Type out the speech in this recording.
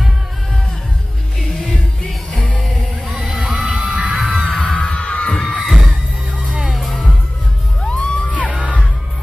In the air.